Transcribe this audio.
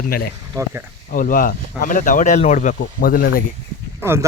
ಆದ್ಮೇಲೆ. ಅಲ್ವಾ? ಆಮೇಲೆ ದವಡೆಯಲ್ಲಿ ನೋಡಬೇಕು ಮೊದಲನೇದಾಗಿ.